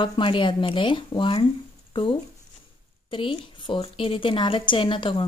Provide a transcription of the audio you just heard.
Lock ಮಾಡಿ ಆದಮೇಲೆ 1 2 3 4 ಈ ರೀತಿ 4 ಚೈನ್ನ ತಗೊಂಡು.